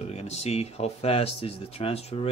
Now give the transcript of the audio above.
We're going to see how fast is the transfer rate.